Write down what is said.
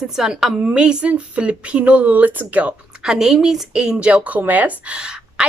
To an amazing Filipino little girl. Her name is Angel Comes. I